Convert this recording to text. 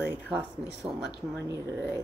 It cost me so much money today.